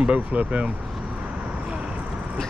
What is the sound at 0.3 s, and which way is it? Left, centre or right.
Speech, right.